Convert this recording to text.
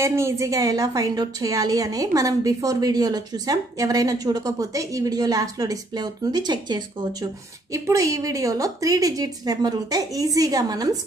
ఈజీగా ఎలా find out చేయాలి అని మనం బిఫోర్ వీడియోలో చూసాం. ఎవరైనా చూడకపోతే ఈ వీడియో లాస్ట్లో డిస్ప్లే అవుతుంది, చెక్ చేసుకోవచ్చు. ఇప్పుడు ఈ వీడియోలో 3 డిజిట్స్ నెంబర్ ఉంటే ఈజీగా మనం